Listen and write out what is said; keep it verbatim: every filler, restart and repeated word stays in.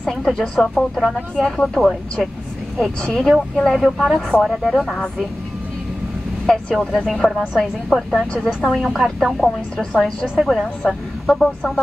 Assento de sua poltrona que é flutuante. Retire-o e leve-o para fora da aeronave. Essa e outras informações importantes estão em um cartão com instruções de segurança no bolsão da